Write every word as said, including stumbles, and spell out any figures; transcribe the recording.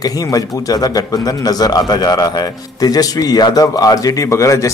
कहीं मजबूत ज्यादा गठबंधन नजर आता जा रहा है। तेजस्वी यादव, आरजेडी वगैरह जैसे।